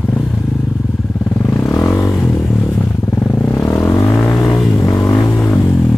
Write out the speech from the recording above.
(no speech)